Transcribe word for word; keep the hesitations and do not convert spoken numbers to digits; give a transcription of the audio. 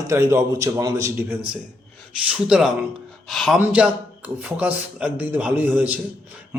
ত্রাহি রব হচ্ছে বাংলাদেশের ডিফেন্সে। সুতরাং হামজা ফোকাস একদিক দিয়ে ভালোই হয়েছে।